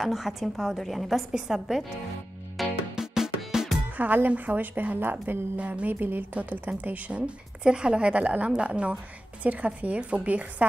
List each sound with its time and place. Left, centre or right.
0.0 s a woman's voice: centre
2.5 s music: centre
3.9 s speech: right
5.6 s a woman's voice: right
5.9 s speech: right
6.3 s a woman's voice: right